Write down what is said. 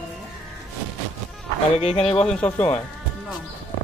কাকা কি এখানে বসেন সবসময়? না।